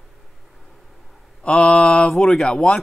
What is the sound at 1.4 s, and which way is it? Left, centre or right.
Speech, centre.